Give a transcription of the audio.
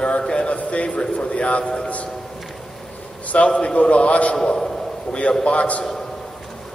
America and a favorite for the athletes. South we go to Oshawa, where we have boxing.